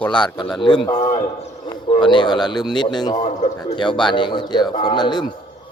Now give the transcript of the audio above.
คราชก็ละลืม ตอนนี้ก็ละลืมนิดนึง แถวบ้านเองก็จะฝนละลืม